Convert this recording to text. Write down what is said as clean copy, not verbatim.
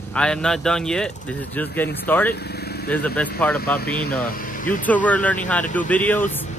I am not done yet. This is just getting started. This is the best part about being a YouTuber, learning how to do videos.